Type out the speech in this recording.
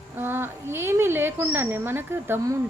ఏమీ లేకుండానే మనకు దమ్ము.